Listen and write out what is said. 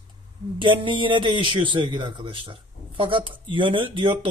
Genliği yine değişiyor sevgili arkadaşlar. Fakat yönü diyotla.